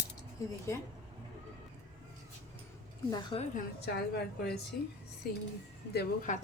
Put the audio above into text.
এদিকে দেখো, এখানে চাল বার করেছি, সিম দেবো ভাত।